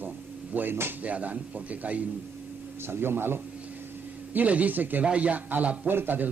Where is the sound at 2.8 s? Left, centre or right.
Right.